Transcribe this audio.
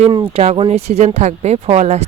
ড্রাগনের সিজন থাকবে, ফল আসতে।